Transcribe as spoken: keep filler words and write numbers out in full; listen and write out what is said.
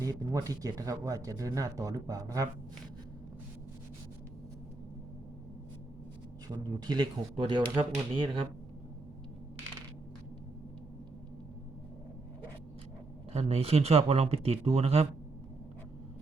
นี้เป็นงวดที่เจ็ดนะครับ ว่าจะเดินหน้าต่อหรือเปล่านะครับ ชนอยู่ที่เลขหกตัวเดียวนะครับงวดนี้นะครับ ท่านไหนชื่นชอบก็ลองไปติดดูนะครับ